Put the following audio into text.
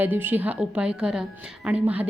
त्या दिवशी हा उपाय करा आणि महादेव.